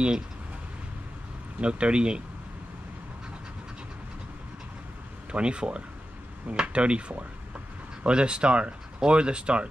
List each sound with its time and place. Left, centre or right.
1.6 s speech: right
5.3 s speech: right